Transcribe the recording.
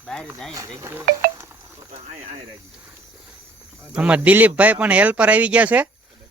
અમાર દિલીપભાઈ પણ હેલ્પર આવી ગયા છે.